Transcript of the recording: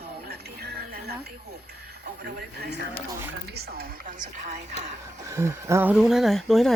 2 หลักที่ 5 และหลักที่ 6 ออกรางวัลเลขท้าย 3 ตัวครั้งที่ 2 ครั้งสุดท้ายค่ะ เอาดูหน่อย ดูให้หน่อย